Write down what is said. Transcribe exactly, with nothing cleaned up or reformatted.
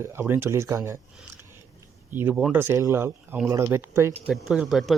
அப்படின்னு சொல்லியிருக்காங்க. இது போன்ற செயல்களால் அவங்களோட வெட்பை வெட்பை வெட்பை.